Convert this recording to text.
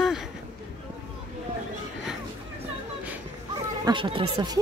Așa trebuie să fie.